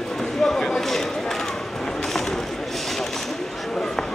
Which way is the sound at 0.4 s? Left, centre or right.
Centre.